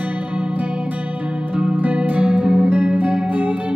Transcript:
(no speech)